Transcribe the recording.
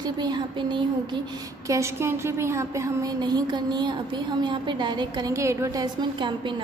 भी यहाँ पे नहीं होगी, कैश की एंट्री भी यहाँ पे हमें नहीं करनी है। अभी हम यहाँ पे डायरेक्ट करेंगे एडवर्टाइजमेंट कैंपेन।